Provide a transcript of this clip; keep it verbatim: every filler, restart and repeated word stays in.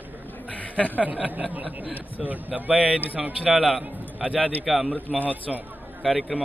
So డెబ్బై ఐదు సంవత్సరాల ఆజాదీ కా అమృత్ మహోత్సవం కార్యక్రమం.